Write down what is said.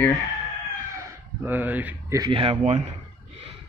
Here, if you have one.